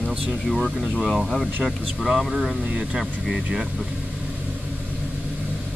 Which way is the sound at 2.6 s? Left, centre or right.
Right.